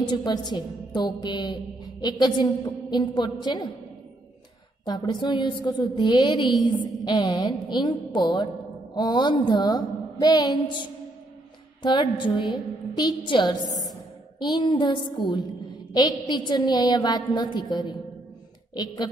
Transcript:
ઉપર છે, તો કે એક જ ઇન્કપોટ છે ને, તો આપણે શું યુઝ કરશું? There is an inkpot on the bench. Third જોઈએ, teachers in the school. એક ટીચરની અહીંયા વાત નથી કરી, એક.